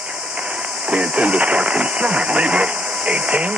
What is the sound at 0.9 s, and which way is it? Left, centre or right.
Speech, right.